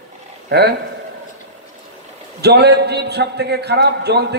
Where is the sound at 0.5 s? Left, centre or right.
Right.